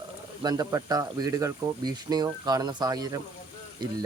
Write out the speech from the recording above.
ബന്ധപ്പെട്ട വീടുകൾക്കോ ഭീഷണിയോ കാണുന്ന സാഹചര്യം ഇല്ല.